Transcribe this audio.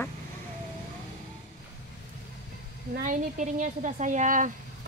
Nah, ini piringnya sudah saya